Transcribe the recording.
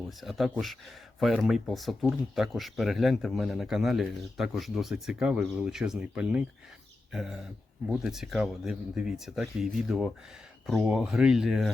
Ось, а також Fire Maple Saturn, також перегляньте в мене на каналі, також досить цікавий, величезний пальник. Буде цікаво, дивіться, так і відео про гриль.